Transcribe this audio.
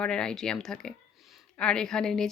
Item থাকে। আর এখানে।